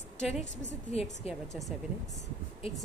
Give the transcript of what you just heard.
10x में से 3x किया बचा 7x, x।